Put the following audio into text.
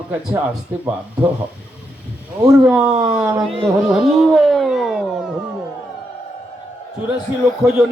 কাছে আসতে বাধ্য হবে। গৌর হরি হরি বল, হরি বল। 84 লক্ষ জন।